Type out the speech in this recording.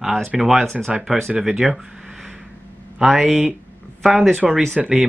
It's been a while since I posted a video. I found this one recently in